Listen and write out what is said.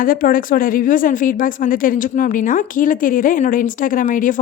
Other ப்ராடக்ட்ஸோட reviews and feedbacks வந்து தெரிஞ்சுக்கணும் அப்படின்னா கீழே தெரியிற என்னோட இன்ஸ்டாகிராம் ஐடியை.